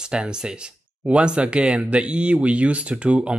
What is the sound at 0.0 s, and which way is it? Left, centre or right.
Speech, right.